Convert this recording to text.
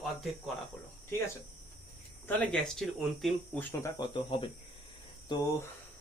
অর্ধেক করা হলো, ঠিক আছে? তাহলে গ্যাসটির অন্তিম উষ্ণতা কত হবে? তো